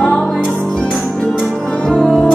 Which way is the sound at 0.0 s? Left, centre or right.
Centre.